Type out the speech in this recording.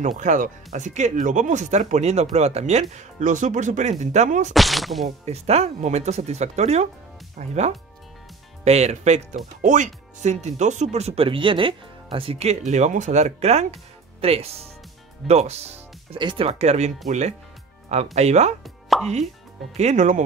Enojado. Así que lo vamos a estar poniendo a prueba también. Lo super, super intentamos. A ver cómo está. Momento satisfactorio. Ahí va. Perfecto. Uy, se intentó súper, súper bien, ¿eh? Así que le vamos a dar crank. 3, 2. Este va a quedar bien cool, ¿eh? Ahí va. Y, ok, no lo